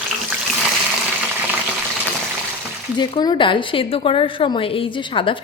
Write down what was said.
যে কোনো ডাল সেদ্ধ করার সময় এই যে সাদা